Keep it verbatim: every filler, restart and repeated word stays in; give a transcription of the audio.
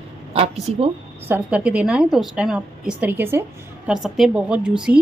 आप किसी को सर्व करके देना है तो उस टाइम आप इस तरीके से कर सकते हैं। बहुत जूसी।